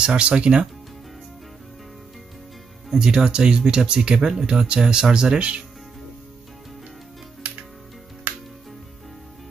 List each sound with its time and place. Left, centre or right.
0.0 s speech: right
2.9 s speech: centre